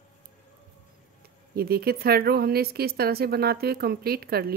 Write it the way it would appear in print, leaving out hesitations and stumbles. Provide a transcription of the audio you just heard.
ये देखिए third row हमने इसकी इस तरह से बनाते हुए कंप्लीट कर ली।